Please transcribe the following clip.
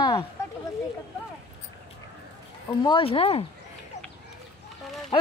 हाँ। वो मौज है।